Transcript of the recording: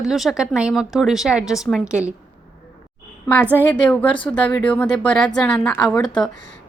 बदलू शकत नाही, मग थोडीशी ॲडजस्टमेंट केली. माझं हे देवघरसुद्धा व्हिडिओमध्ये बऱ्याच जणांना आवडतं.